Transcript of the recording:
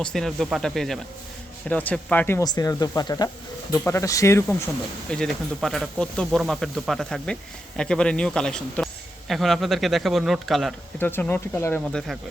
মসলিনের দোপাট্টা পেয়ে যাবেন। এটা হচ্ছে পার্টি মসলিনের দোপাট্টাটা। দোপাট্টাটা সেরকম সুন্দর। এই যে দেখুন দোপাট্টাটা কত বড় মাপের দোপাট্টা থাকবে, একেবারে নিউ কালেকশন। তো এখন আপনাদেরকে দেখাবো নোট কালার। এটা হচ্ছে নোট কালারের মধ্যে থাকবে।